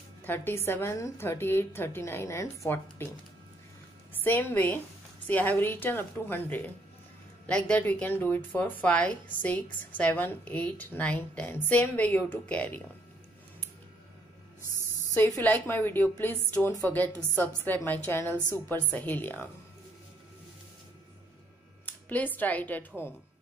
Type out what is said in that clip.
37, 38, 39 and 40. Same way, see I have written up to 100. Like that we can do it for 5, 6, 7, 8, 9, 10. Same way you have to carry on. So if you like my video, please don't forget to subscribe my channel Super Saheliya. Please try it at home.